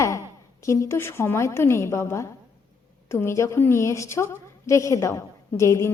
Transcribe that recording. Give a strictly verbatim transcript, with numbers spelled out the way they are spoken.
হ্যাঁ, কিন্তু সময় তো নেই বাবা। তুমি যখন নিয়ে এসছো রেখে দাও, যেই দিন।